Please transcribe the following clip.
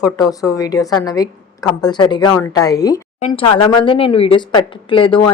Photos, videos అన్నవి కంపల్సరీగా ఉంటాయి. అండ్ చాలామంది నేను వీడియోస్ పెట్టట్లేదు.